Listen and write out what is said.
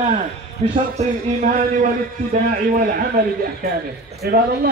بشرط الإيمان والاتباع والعمل بأحكامه. عباد الله.